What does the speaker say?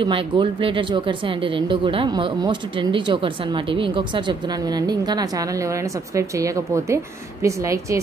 My gold plated chokers అండి రెండు కూడా most trendy chokers అనమాట ఇవి. ఇంకొకసారి చెప్తున్నాను వినండి. ఇంకా నా ఛానల్ ఎవరైనా సబ్స్క్రైబ్ చేయకపోతే ప్లీజ్ లైక్ చేసి.